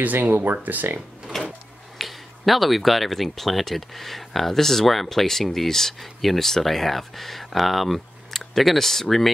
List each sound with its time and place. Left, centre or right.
0.0 s speech: right
1.3 s drawer open or close: centre
2.0 s speech: centre